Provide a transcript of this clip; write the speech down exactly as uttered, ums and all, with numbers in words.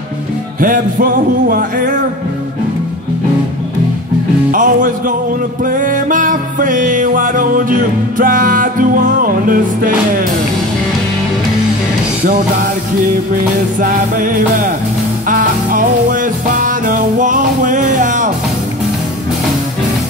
Happy for who I am. Always gonna play my fame. Why don't you try to understand? Don't try to keep me inside, baby. I always find a one way out.